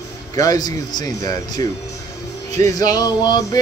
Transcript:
Guys, you can sing that too. She's all I.